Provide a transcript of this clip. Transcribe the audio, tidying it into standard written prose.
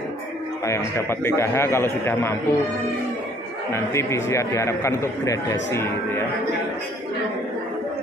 Yang dapat PKH kalau sudah mampu nanti bisa diharapkan untuk gradasi gitu ya.